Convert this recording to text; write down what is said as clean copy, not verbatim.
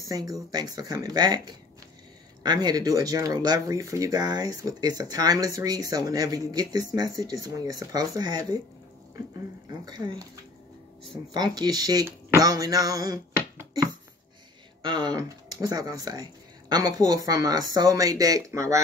Single, thanks for coming back. I'm here to do a general love read for you guys. It's a timeless read, so whenever you get this message, it's when you're supposed to have it. Okay. Some funky shit going on. What's I gonna say? I'm gonna pull from my soulmate deck, my